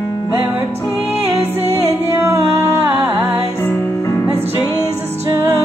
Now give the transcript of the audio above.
There were tears in your eyes as Jesus took.